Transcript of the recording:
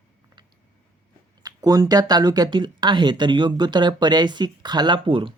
कोणत्या तालुक्यातील आहे? तर योग्य उत्तर आहे पर्याय सी, खालापूर.